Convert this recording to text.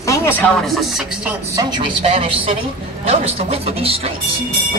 Seeing as how it is a 16th century Spanish city, notice the width of these streets.